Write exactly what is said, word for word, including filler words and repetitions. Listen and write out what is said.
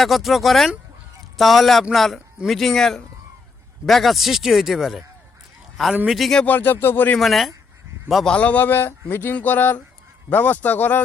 একত্র করেন, তাহলে আপনার মিটিংয়ের ব্যাঘাত সৃষ্টি হইতে পারে। আর মিটিংয়ে পর্যাপ্ত পরিমাণে বা ভালোভাবে মিটিং করার ব্যবস্থা করার।